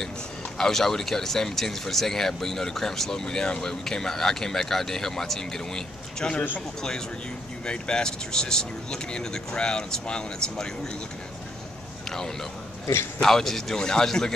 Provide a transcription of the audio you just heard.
I wish I would have kept the same intensity for the second half, but the cramps slowed me down. But I came back out there and helped my team get a win. John, there were a couple of plays where you made baskets or assists and you were looking into the crowd and smiling at somebody. Who were you looking at? I don't know. I was just looking.